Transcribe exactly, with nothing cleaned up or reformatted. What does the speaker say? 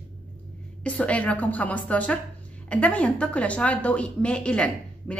السؤال رقم خمستاشر، عندما ينتقل الشعاع الضوئي مائلا من